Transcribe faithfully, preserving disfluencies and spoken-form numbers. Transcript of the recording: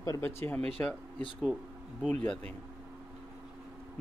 पर बच्चे हमेशा इसको भूल जाते हैं।